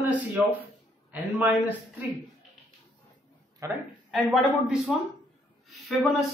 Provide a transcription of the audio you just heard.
Fibonacci of n minus 3. Alright, and what about this one? Fibonacci.